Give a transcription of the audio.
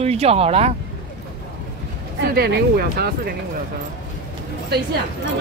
注意就好啦。 4.05有车，4.05有车。等一下。